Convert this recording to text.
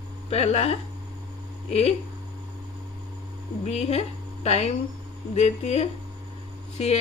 पहला है ए, बी है टाइम देती है, सी।